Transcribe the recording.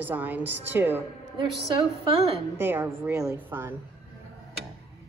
Designs too. They're so fun. They are really fun.